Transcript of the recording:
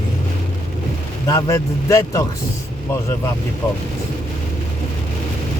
Nawet detoks może wam nie pomóc.